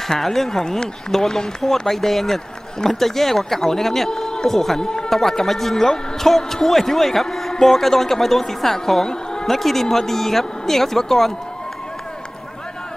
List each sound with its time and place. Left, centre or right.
0.2 s speech: centre
5.1 s speech: centre